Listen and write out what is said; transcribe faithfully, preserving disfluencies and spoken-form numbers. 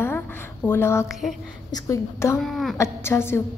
वो लगा के इसको एकदम अच्छा से।